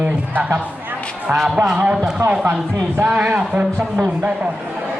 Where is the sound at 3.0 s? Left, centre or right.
Right.